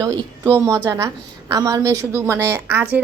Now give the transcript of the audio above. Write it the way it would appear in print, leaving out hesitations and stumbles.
একটুও মজা না। আমার মেয়ে শুধু মানে আজের।